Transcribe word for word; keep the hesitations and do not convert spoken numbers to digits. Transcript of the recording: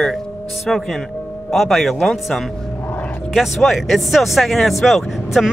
Smoking all by your lonesome, guess what? It's still secondhand smoke to